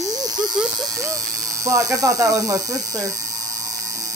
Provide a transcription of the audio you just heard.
Fuck, I thought that was my sister.